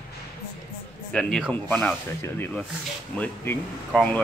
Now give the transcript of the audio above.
Gần như không có con nào sửa chữa gì luôn, mới kính con luôn.